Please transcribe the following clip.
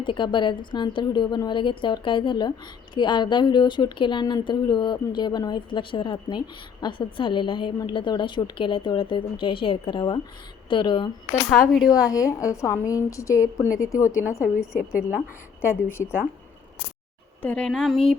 ते का बऱ्याच दिवसानंतर व्हिडिओ बनवायला घेतल्यावर काय झालं की अर्धा व्हिडिओ शूट केला आणि नंतर व्हिडिओ म्हणजे बनवायचं लक्षात राहत नाही, असंच झालेलं आहे. म्हटलं तेवढा शूट केला तेवढा तरी तुमच्या शेअर करावा. तर हा व्हिडिओ आहे स्वामींची जे पुण्यतिथी होती ना 26 एप्रिलला, त्या दिवशीचा. तर आहे ना आम्ही.